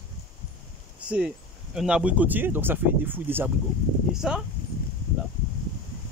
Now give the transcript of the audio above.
C'est un abricotier, donc ça fait des fruits, des abricots. Et ça, là,